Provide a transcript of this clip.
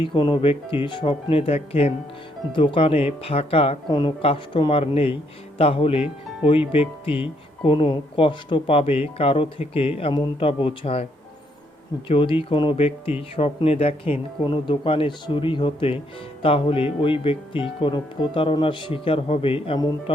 কোনো ব্যক্তি স্বপ্নে দেখেন দোকানে ফাঁকা, কোনো কাস্টমার নেই, তাহলে ওই ব্যক্তি কোনো কষ্ট পাবে কারো থেকে এমনটা বোঝায়। যদি কোনো ব্যক্তি স্বপ্নে দেখেন কোনো দোকানে চুরি হতে, তাহলে ওই ব্যক্তি কোনো প্রতারণার শিকার হবে এমনটা।